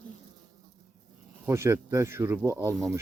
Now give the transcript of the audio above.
Poşette şurubu almamış.